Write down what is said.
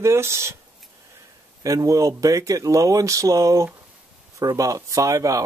This, and we'll bake it low and slow for about 5 hours.